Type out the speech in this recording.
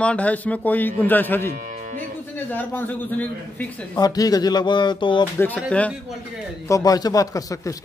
Demand है, इसमें कोई गुंजाइश है जी? नहीं, कुछ नहीं, 1500 कुछ नहीं, फिक्स है जी। हाँ ठीक है जी, लगभग तो आप देख सकते हैं, क्वालिटी का है जी। तो आप भाई से बात कर सकते हैं।